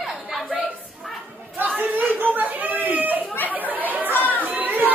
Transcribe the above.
That's illegal, referee!